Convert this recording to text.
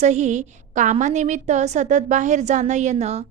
तसंही कामानिमित्त सतत बाहेर जाणं येणं.